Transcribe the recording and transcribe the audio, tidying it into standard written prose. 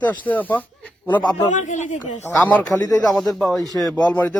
আসছে আপা? ওনার আপনার কামারখালীতে আমাদের বোয়ালমারীতে।